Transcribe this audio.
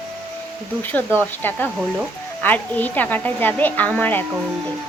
210 টাকা হলো। আর এই টাকাটা যাবে আমার অ্যাকাউন্টে।